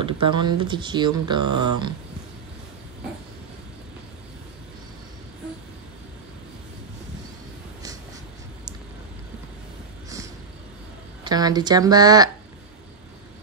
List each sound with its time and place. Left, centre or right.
0.0 s speech: centre
1.5 s speech: right
11.2 s speech: centre